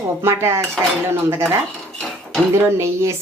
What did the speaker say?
ఉప్మా స్టైల్లోనే ఉంది కదా, ఇందులో నెయ్యి.